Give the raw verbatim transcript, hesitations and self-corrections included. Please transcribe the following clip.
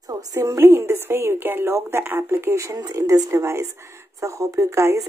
So simply in this way you can lock the applications in this device. So hope you guys